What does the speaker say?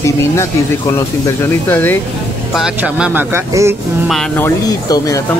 Illuminatis y con los inversionistas de Pachamama acá en Manolito. Mira, estamos.